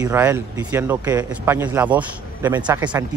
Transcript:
Israel, diciendo que España es la voz de mensajes anti.